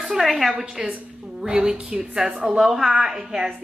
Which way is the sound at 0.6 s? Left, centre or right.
Right.